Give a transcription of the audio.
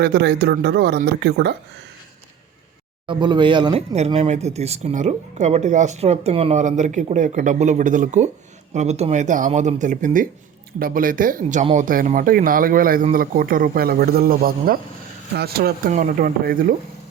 అయితే రైతులు ఉంటారో వారందరికీ కూడా డబ్బులు వేయాలని నిర్ణయం అయితే తీసుకున్నారు. కాబట్టి రాష్ట్ర వ్యాప్తంగా ఉన్న వారందరికీ కూడా ఈ యొక్క డబ్బుల విడుదలకు ప్రభుత్వం అయితే ఆమోదం తెలిపింది. డబ్బులు అయితే జమ అవుతాయన్నమాట. ఈ 4,500 కోట్ల రూపాయల విడుదలలో భాగంగా రాష్ట్ర వ్యాప్తంగా ఉన్నటువంటి రైతులు.